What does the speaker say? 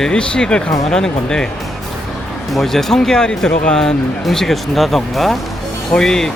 일식을 강화하는 건데, 뭐 이제 성게알이 들어간 음식을 준다던가 거의.